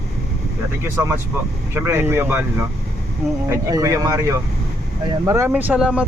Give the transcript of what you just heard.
Yeah, thank you so much po. Siyempre, Kuya Bal, no? And Kuya Mario. Ayan, maraming salamat.